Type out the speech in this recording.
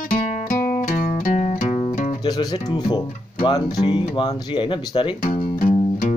त्यसपछि 2 4 1 3 1 3 हैन, बिस्तारै।